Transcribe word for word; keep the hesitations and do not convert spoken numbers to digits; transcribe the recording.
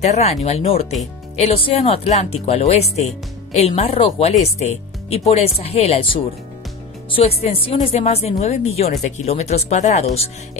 Mediterráneo al norte, el Océano Atlántico al oeste, el Mar Rojo al este y por el Sahel al sur. Su extensión es de más de nueve millones de kilómetros cuadrados.